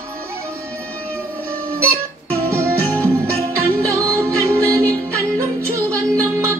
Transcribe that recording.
കണ്ടോ കണ്ണനെ കണ്ണും ചുവന്നമ്മ.